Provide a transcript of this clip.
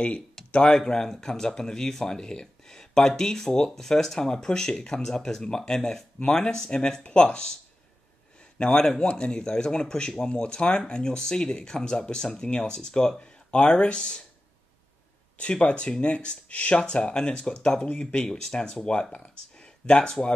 A diagram that comes up on the viewfinder here. By default, the first time I push it, it comes up as MF minus, MF plus. Now I don't want any of those. I want to push it one more time and you'll see that it comes up with something else. It's got iris, 2x2 next, shutter, and then it's got WB, which stands for white balance. That's what I